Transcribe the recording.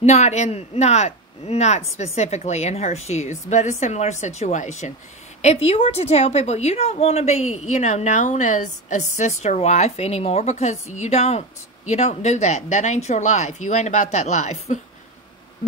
Not specifically in her shoes, but a similar situation. If you were to tell people you don't want to be, you know, known as a sister wife anymore because you don't do that. That ain't your life. You ain't about that life.